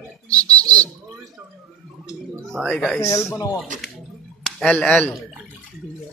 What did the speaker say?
Hi guys. L बनाओ आप। L L.